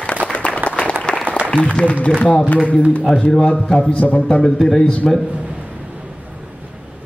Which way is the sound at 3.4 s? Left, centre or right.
Left.